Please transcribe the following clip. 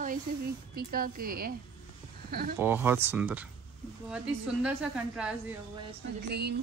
ऐसे पीकॉक है। बहुत सुंदर, बहुत ही सुंदर सा कंट्रास्ट दिया हुआ है इसमें। ग्रीन।